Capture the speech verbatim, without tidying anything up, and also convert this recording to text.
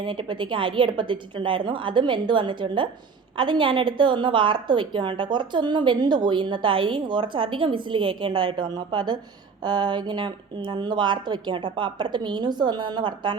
എഴുന്നേറ്റപ്പോഴത്തേക്കും അരി അടുപ്പത്തിട്ടിട്ടുണ്ടായിരുന്നു. അതും വെന്ത് വന്നിട്ടുണ്ട്. അത് ഞാനെടുത്ത് ഒന്ന് വാർത്ത് വെക്കുകയാണ് കേട്ടോ. കുറച്ചൊന്ന് വെന്ത് പോയി ഇന്നത്തെ അരി, കുറച്ചധികം വിസിൽ കേൾക്കേണ്ടതായിട്ട് വന്നു. അപ്പോൾ അത് ഇങ്ങനെ ഒന്ന് വാർത്ത് വെക്കുക കേട്ടോ. അപ്പോൾ അപ്പുറത്ത് മീനൂസ് വന്ന് നിന്ന് വർത്താനം.